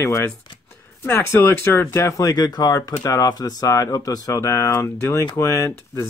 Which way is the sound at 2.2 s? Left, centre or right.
Left.